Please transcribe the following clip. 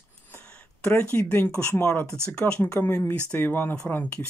Третій день кошмара ТЦКшниками міста Івано-Франківськ.